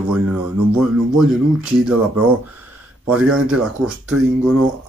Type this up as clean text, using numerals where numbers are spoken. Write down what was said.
Non vogliono ucciderla, però praticamente la costringono.